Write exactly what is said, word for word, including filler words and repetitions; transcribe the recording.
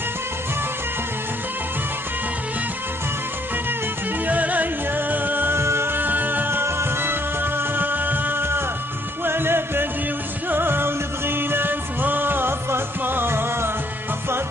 يا ريا ولا بادي وجدة ونبغي ناسها فاطمة.